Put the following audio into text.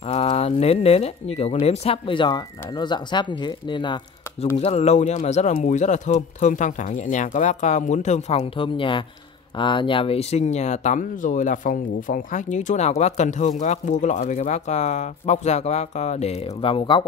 Nến nến ấy, như kiểu cái nến sáp bây giờ đấy, nó dạng sáp như thế nên là dùng rất là lâu nhá, mà rất là mùi rất là thơm, thơm thoang thoảng nhẹ nhàng. Các bác muốn thơm phòng, thơm nhà, nhà vệ sinh, nhà tắm, rồi là phòng ngủ, phòng khách, những chỗ nào các bác cần thơm các bác mua cái lọ về các bác bóc ra, các bác để vào một góc.